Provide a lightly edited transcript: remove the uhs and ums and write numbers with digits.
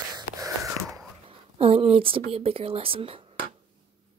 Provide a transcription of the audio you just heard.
I think it needs to be a bigger lesson.